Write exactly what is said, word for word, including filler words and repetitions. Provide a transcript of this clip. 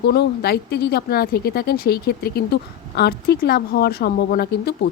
কোনো দায়িত্বে যদি আপনারা থেকে থাকেন, সেই ক্ষেত্রে কিন্তু আর্থিক লাভ হওয়ার সম্ভাবনা কিন্তু।